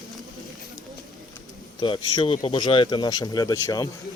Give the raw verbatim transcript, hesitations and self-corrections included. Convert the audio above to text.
Так, що ви побажаєте нашим глядачам?